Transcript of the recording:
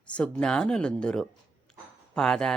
సుజ్ఞానులుందురు. పాదాల.